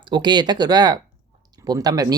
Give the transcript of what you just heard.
โอเค ถ้าเกิดว่า ผมทำแบบนี้